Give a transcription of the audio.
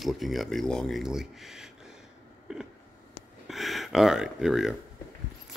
Looking at me longingly. All right, here we go.